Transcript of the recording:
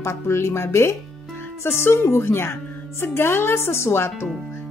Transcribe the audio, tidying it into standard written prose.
45b, sesungguhnya segala sesuatu